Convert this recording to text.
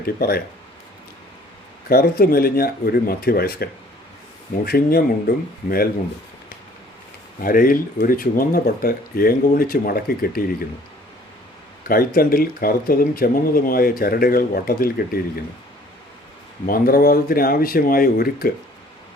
പറയാം. കറുത്ത് മെലിഞ്ഞ ഒരു മധ്യവയസ്കൻ, മുഷിഞ്ഞ മുണ്ടും മേൽമുണ്ടും, അരയിൽ ഒരു ചുമന്ന പട്ട് ഏങ്കോണിച്ച് മടക്കി കെട്ടിയിരിക്കുന്നു. കൈത്തണ്ടിൽ കറുത്തതും ചുമന്നതുമായ ചരടുകൾ വട്ടത്തിൽ കെട്ടിയിരിക്കുന്നു. മന്ത്രവാദത്തിനാവശ്യമായ ഒരുക്ക്.